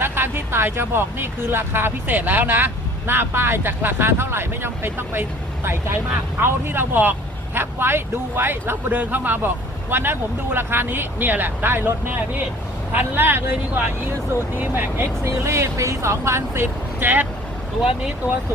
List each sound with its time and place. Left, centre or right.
0.0 s speech: right
6.4 s speech: right
17.0 s speech: right